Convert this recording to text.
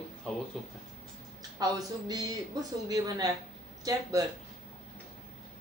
เขาบ่สุก เอาสุกดีบ่สุกดีปานใดแก๊สเบิด